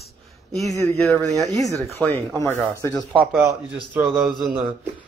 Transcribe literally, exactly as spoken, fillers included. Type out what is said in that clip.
Easy to get everything out, easy to clean. Oh my gosh, they just pop out. You just throw those in the